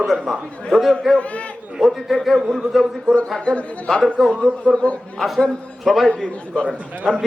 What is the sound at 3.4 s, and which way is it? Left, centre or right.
Speech, left.